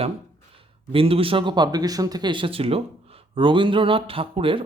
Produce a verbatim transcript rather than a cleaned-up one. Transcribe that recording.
বিন্দু বিসর্গ পাবলিকেশন থেকে এসেছিল রবীন্দ্রনাথ ঠাকুরের।